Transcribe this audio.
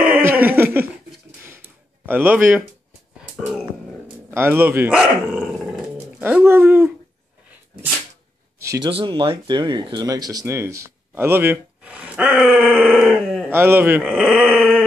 I love you. I love you. I love you. She doesn't like doing it because it makes her sneeze. I love you. I love you.